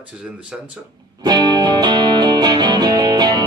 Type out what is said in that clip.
In the centre.